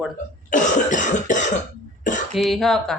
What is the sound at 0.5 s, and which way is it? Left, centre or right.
Cough, left.